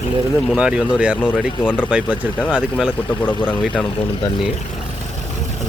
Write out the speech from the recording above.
இங்கேருந்து முன்னாடி வந்து ஒரு 200 அடிக்கு 1.5 பைப் வச்சுருக்காங்க. அதுக்கு மேலே குட்டை போட போகிறாங்க. வீட்டான போகணும் தண்ணி.